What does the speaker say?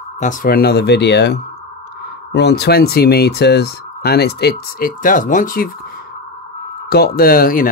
That's for another video. We're on 20 meters, and it does. Once you've got the,